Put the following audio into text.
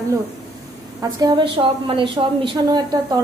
আজকে হবে সব, মানে সব মিশানো একটা।